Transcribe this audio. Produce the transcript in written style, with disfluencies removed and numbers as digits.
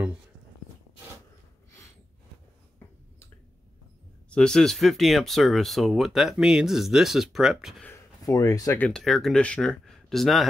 So this is 50 amp service. So what that means is this is prepped for a second air conditioner. Does not